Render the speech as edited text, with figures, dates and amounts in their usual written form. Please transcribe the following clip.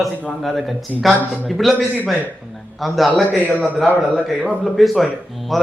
வாங்காத கட்சி இப்படிலாம் பேசியிருப்பாங்க. அந்த அல்லக்கைகள், அந்த திராவிட அல்லக்கைகள் அப்படிலாம் பேசுவாங்க.